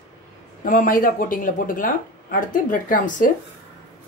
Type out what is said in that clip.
நம்ம மைதா கோட்டிங்கில் போட்டுக்கலாம். அடுத்து பிரெட் கிராம்ஸு.